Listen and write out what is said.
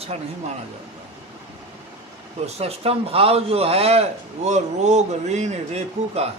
अच्छा नहीं माना जाता। तो षष्ठम भाव जो है वो रोग, ऋण, रेपु का है।